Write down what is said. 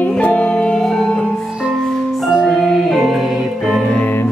Sleep in.